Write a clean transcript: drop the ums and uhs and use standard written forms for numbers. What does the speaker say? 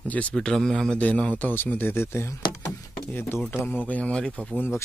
जिस भी ड्रम में हमें देना होता है उसमें दे देते हैं। ये 2 ड्रम हो गई हमारी फफूंद।